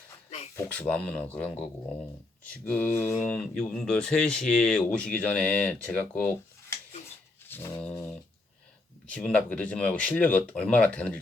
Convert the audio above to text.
네. 복습하면은 그런 거고. 지금 이분들 3시에 오시기 전에 제가 꼭 기분 나쁘게 듣지 말고 실력이 얼마나 되는지.